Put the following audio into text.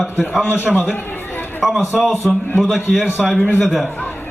Baktık, anlaşamadık. Ama sağ olsun buradaki yer sahibimizle de.